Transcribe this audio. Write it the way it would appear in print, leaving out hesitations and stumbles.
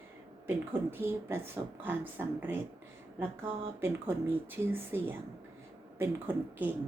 เป็นคนที่ประสบความสำเร็จ แล้วก็เป็นคนมีชื่อเสียง เป็นคนเก่ง